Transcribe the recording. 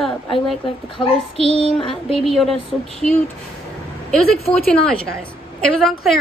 I like the color scheme. Baby Yoda is so cute. It was like $14, you guys. It was on clearance.